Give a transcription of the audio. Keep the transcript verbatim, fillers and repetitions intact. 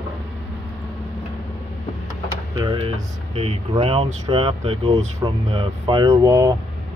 There is a ground strap that goes from the firewall.